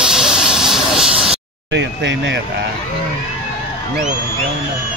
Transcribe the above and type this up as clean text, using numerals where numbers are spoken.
ఎంత అయినాయి కదా.